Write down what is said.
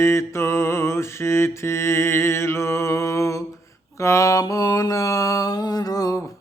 শিথিল কামনার।